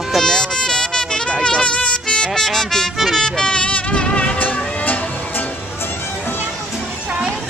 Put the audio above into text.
America, or Andes region. Try it.